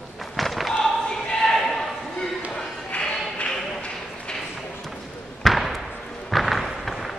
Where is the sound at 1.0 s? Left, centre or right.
Centre.